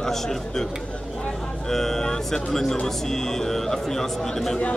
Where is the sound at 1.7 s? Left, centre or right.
Centre.